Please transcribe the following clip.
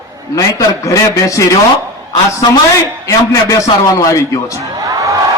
નહીતર ઘરે બેસી રહ્યો. આ સમય એમને બેસાડવાનો આવી ગયો છે.